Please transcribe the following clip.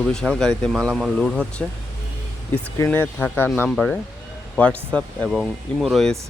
বিশাল গাড়িতে মালামাল লোড হচ্ছে। স্ক্রিনে থাকা নাম্বারে হোয়াটসঅ্যাপ এবং ইমো রয়েছে।